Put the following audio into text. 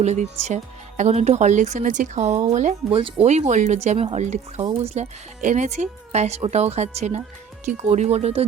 তুলে দিচ্ছে। এখন একটু হরলিক্স এনেছি খাওয়াবো বলে, ওই বললো যে আমি হরলিক্স খাবো, বুঝলে, এনেছি, ব্যাস ওটাও খাচ্ছে না। কি করি বলো তো?